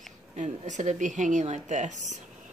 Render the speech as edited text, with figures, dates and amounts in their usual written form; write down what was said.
And so it'll be hanging like this.